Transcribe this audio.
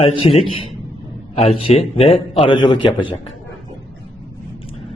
Elçilik, elçi ve aracılık yapacak.